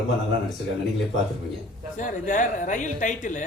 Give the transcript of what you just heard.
ரொம்ப நல்லா நடிச்சிருக்காங்க, நீங்களே பார்த்துருப்பீங்க. சார், இந்த ரயில் டைட்டில்.